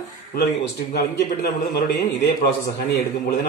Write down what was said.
உள்ள ஒரு ஸ்டிக்மா இங்கே போயிட்டு என்ன பண்ணுது? மறுபடியும் இதே ப்ராசஸ் ஹனி எடுக்கும் பொழுது என்ன